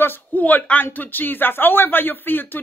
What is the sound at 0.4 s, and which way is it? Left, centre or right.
Speech, left.